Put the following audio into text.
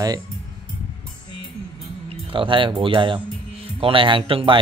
Đấy. Cậu thấy bộ dây không? Con này hàng trưng bày.